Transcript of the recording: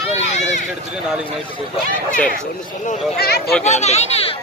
இன்னைக்கு ரெஸ்ட் எடுத்துட்டு நாளைக்கு நைட்டு போய் பார்க்கலாம். சரி சரி, ஓகே, நன்றி.